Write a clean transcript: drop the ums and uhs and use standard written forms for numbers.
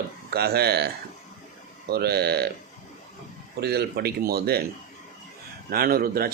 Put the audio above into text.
ஒரு புரிதல் படிக்கும்போது நானும் ருத்ராட்ச.